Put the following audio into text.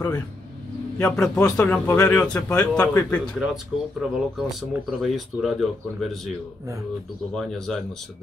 Ja pretpostavljam poverioce, pa tako i pitam. Gradska uprava, lokalna samouprava je isto uradila konverziju dugovanja zajedno sa